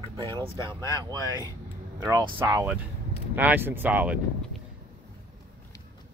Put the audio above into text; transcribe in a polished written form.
Panels down that way. They're all solid, nice and solid.